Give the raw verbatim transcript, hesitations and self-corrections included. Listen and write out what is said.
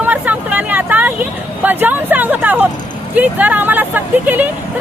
सांगतोय आणि आता ही बजावून सांगत आहोत की जर आम्हाला सक्ती केली तर.